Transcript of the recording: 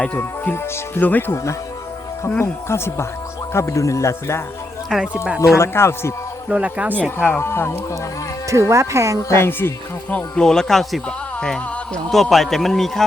จนกิโลไม่ถูกนะข้าวกล้อง90 บาท เข้าไปดูในลาซาด้า อะไร10 บาท โลละ 90 โลละ90 เนี่ยข้าวนี้ก็ ถือว่าแพงกว่า แพงสิข้าวกล้องโลละ90อ่ะแพง เหรอ ทั่วไปแต่มันมีข้าว